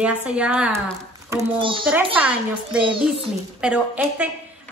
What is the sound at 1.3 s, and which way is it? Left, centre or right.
Speech, centre.